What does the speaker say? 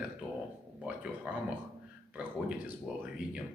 То у багатьох храмах проходять із благовінням.